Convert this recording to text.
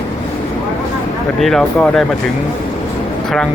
ตอนนี้เราก็ได้มาถึง คลัง